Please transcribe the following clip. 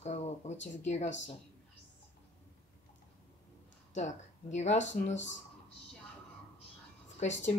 Кого? Против Гераса. Так, Герас у нас в костюме.